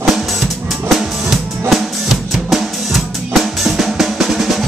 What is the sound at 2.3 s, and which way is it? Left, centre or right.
Drum kit, centre.